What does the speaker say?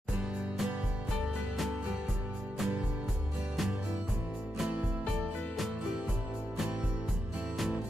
(no speech)